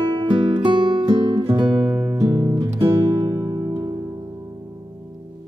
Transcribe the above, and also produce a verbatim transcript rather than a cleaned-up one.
(no speech)